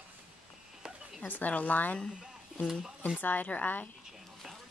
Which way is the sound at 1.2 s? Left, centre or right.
Left.